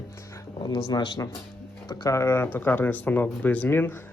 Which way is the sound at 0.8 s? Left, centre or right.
Left.